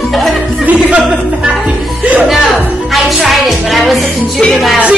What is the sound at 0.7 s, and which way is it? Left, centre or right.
Music, right.